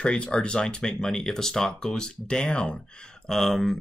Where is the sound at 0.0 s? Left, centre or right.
Left.